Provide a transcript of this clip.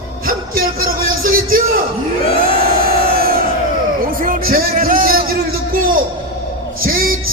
함께 할 거라고 약속했죠? 제 그 이야기를 듣고 제.